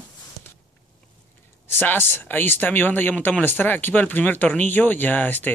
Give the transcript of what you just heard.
¡Sas! Ahí está mi banda, ya montamos la Star. Aquí va el primer tornillo, ya.